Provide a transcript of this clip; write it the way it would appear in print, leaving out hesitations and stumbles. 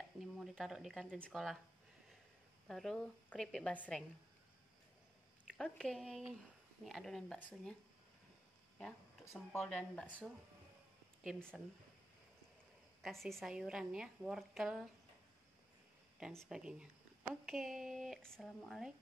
Ini mau ditaruh di kantin sekolah. Baru keripik basreng. Oke, ini adonan baksonya ya, untuk sempol dan bakso dimsum. Kasih sayuran ya, wortel dan sebagainya. Oke, assalamualaikum.